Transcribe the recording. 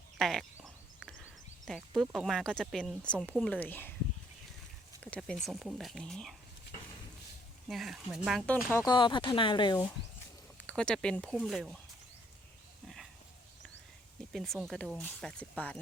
แตกปุ๊บออกมาก็จะเป็นทรงพุ่มเลย ก็จะเป็นทรงพุ่มแบบนี้ เนี่ยค่ะเหมือนบางต้นเขาก็พัฒนาเร็ว ก็จะเป็นพุ่มเร็ว นี่เป็นทรงกระโดง 80 บาท